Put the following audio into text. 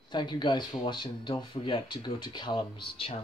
Thank you guys for watching. Don't forget to go to Callum's channel.